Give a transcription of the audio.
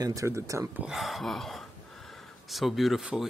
Enter the temple. Wow, so beautiful.